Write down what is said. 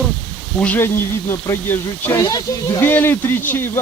Уже не видно проезжую часть. Две или три.